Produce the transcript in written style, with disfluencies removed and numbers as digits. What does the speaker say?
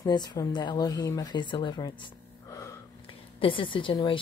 From the Elohim of his deliverance. This is the generation.